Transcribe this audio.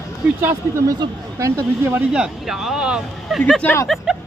তুই চাস কি তো মেসো প্যান্টটা ভিজিয়ে বাড়ি যাক? তুই কি চাস?